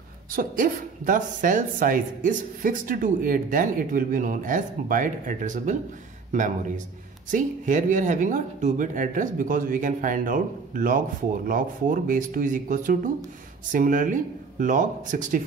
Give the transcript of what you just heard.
So if the cell size is fixed to 8, then it will be known as byte addressable memories. See, here we are having a 2-bit address because we can find out log 4. Log 4 base 2 is equals to 2. Similarly, log 64.